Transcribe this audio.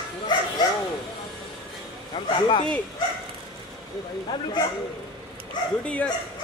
Ma'am थांबा. Ma'am look. Judy here.